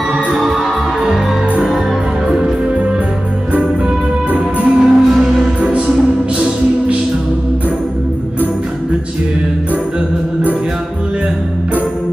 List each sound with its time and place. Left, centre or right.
2.2 s music: right
4.6 s music: centre
5.6 s music: right